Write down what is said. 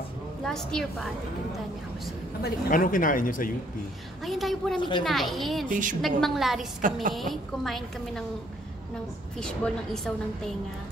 Last year pa ate, pinuntahan niya ako sa Pabalik na. Ano kinain niyo sa UP? Ayan tayo po namin kinain. Fishball. Nagmanglaris kami. Kumain kami ng fishball, ng isaw ng tenga.